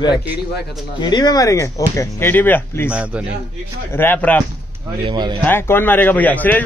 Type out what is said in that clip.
KD भाई खतरनाक। KD में मारेंगे? ओके केडी भैया प्लीज। मैं तो नहीं। रैप रैप ये मारेंगे। हैं कौन मारेगा भैया? श्रेयस।